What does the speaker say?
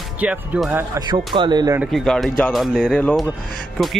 HF जो है अशोका लेलैंड की गाड़ी ज़्यादा ले रहे लोग, क्योंकि।